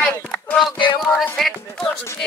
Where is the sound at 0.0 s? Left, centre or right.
Centre.